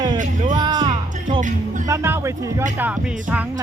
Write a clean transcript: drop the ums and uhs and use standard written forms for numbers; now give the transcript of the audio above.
ร์ตหรือว่าชมด้านหน้าเวทีก็จะมีทั้ง